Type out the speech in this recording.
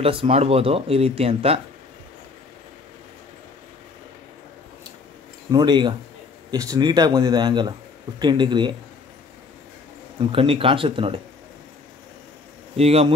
ಮಾಡ್ಬೋದು ಈ ರೀತಿ ಅಂತ. ನೋಡಿ ಈಗ ಎಷ್ಟು ನೀಟಾಗಿ ಬಂದಿದೆ ಆ್ಯಂಗಲ್, 15 ಡಿಗ್ರಿ ನಿಮ್ಮ ಕಣ್ಣಿಗೆ ಕಾಣಿಸುತ್ತೆ ನೋಡಿ. ಈಗ.